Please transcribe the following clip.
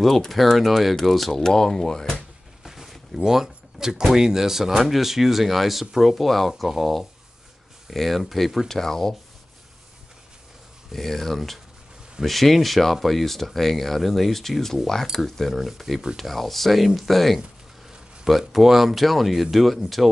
A little paranoia goes a long way. You want to clean this, and I'm just using isopropyl alcohol and paper towel. And machine shop I used to hang out in, they used to use lacquer thinner in a paper towel. Same thing. But boy, I'm telling you, you do it until